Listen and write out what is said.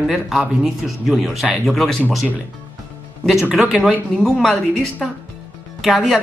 Vender a Vinicius Junior. O sea, yo creo que es imposible. De hecho, creo que no hay ningún madridista que a día